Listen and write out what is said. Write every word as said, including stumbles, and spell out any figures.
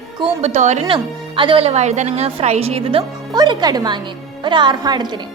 കൂമ്പ് തോരനും അതുപോലെ വഴുതനങ്ങ ഫ്രൈ ചെയ്തതും ഒരു കടുമാങ്ങയും ഒരു ആർഭാടത്തിന്.